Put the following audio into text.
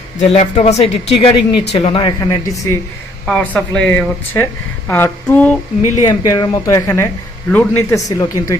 যে ল্যাপটপ আছে এটি ট্রিগারিং নিচ্ছিল না। এখানে DC power supply হচ্ছে 2 মিলি অ্যাম্পিয়ারের মতো এখানে লোড নিতেছিল, কিন্তু।